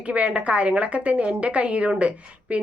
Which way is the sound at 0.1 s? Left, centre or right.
Right.